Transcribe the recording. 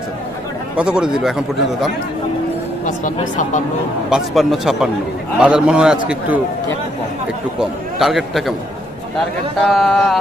কত করে দিল এখন পর্যন্ত দাম? 55 56। 55 56। বাজার মনে হয় আজকে একটু একটু কম। টার্গেটটা কেমন? টার্গেটটা।